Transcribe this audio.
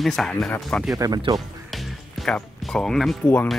แม่สารนะครับ ก่อนที่จะไปบรรจบ กับของน้ำกวงนะ